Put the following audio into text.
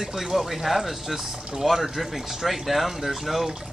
Basically what we have is just the water dripping straight down. There's no